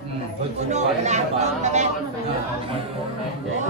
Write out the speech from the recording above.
เพิ่นสิไป